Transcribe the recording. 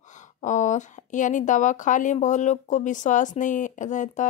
और यानी दवा खा लिए, बहुत लोग को विश्वास नहीं रहता।